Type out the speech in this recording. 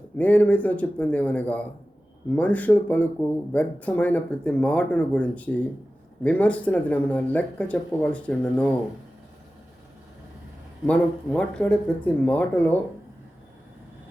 నేను మీతో చెప్పింది ఏమనగా, మనుషులు పలుకు వ్యర్థమైన ప్రతి మాటను గురించి విమర్శన దినమున లెక్క చెప్పవలసి ఉండును. మనం మాట్లాడే ప్రతి మాటలో.